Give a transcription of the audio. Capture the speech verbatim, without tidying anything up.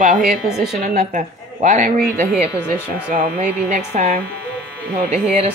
About head position or nothing. Well, I didn't read the head position, so maybe next time you hold the head.